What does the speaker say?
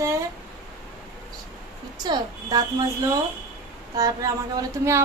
বুঝছো, দাঁত মাজলো, তারপরে আমাকে বলে তুমি।